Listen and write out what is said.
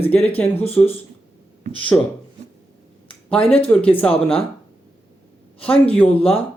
Gereken husus şu. Pi Network hesabına hangi yolla